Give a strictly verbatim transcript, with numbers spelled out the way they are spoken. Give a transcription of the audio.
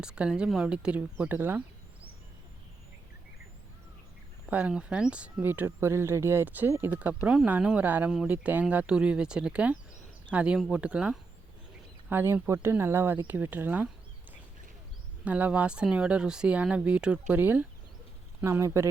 கழிஞ்சு மறுபடியும் திருப்பி போட்டுக்கலாம். பாருங்கள் ஃப்ரெண்ட்ஸ், பீட்ரூட் பொரியல் ரெடி ஆயிடுச்சு. இதுக்கப்புறம் நானும் ஒரு அரை மூடி தேங்காய் துருவி வச்சுருக்கேன், அதையும் போட்டுக்கலாம். அதையும் போட்டு நல்லா வதக்கி விட்டுடலாம். நல்லா வாசனையோட ருசியான பீட்ரூட் பொரியல் நம்ம இப்போ.